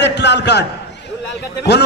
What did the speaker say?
লাল card. কোন।